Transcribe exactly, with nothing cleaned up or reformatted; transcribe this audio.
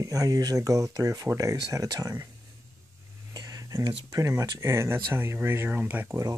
I usually go three or four days at a time. And that's pretty much it. That's how you raise your own black widow.